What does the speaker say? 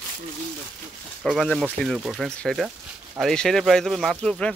Organza মসলিনের উপর friends শাড়িটা। আর এই শাড়ির প্রাইস হবে মাত্র ফ্রেন্ডস।